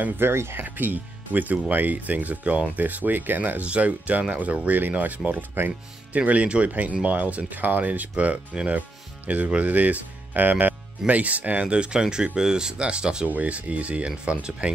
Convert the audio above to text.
I'm very happy with the way things have gone this week. Getting that Zoat done, that was a really nice model to paint. Didn't really enjoy painting Miles and Carnage, but, you know, it is what it is. Mace and those clone troopers, that stuff's always easy and fun to paint.